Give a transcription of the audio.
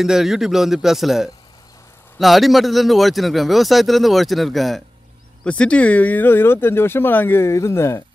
இந்த யூடியூப்பில் வந்து பேசலை. நான் அடிமட்டத்துலேருந்து உழைச்சின்னு இருக்கேன், விவசாயத்துலேருந்து உழைச்சின்னு இருக்கேன். இப்போ சிட்டி 25 வருஷமாக நான் இங்கே இருந்தேன்.